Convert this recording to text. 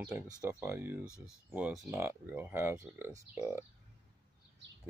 Think the stuff I use was not real hazardous, but